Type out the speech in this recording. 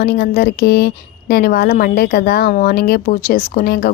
Morning అందరికీ. నేను ఇవాళ మండే కదా, మార్నింగే పూజ చేసుకుని ఇంకా.